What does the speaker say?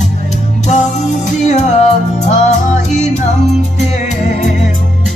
Bang ziak a i namte.